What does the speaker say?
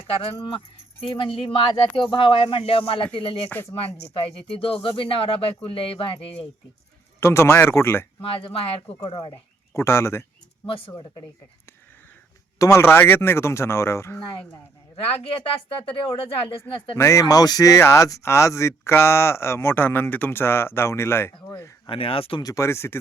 कारण ती म्हणली माझा तो भाव आहे म्हणल्यावर मला तिला लेकच मानली पाहिजे. ती दोघं बी नवरा बायको लय भारी आहे ती. तुमचं माहेर कुठलं आहे? माझं माहेर कुकडवाड आहे. कुठं आलं ते? मसवडकडे इकडे. तुम्हाला राग येत नाही का तुमच्या नवऱ्यावर? नाही नाही नाही, राग येत असता तर एवढं झालंच नसतं. नाही मावशी, आज आज इतका मोठा नंदी तुमच्या दावणीला आहे होय. आणि आज तुमची परिस्थिती.